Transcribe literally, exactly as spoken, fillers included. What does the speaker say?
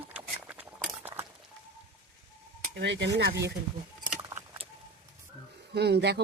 এবার এটা আমি নামিয়ে ফেলবো। হুম, দেখো।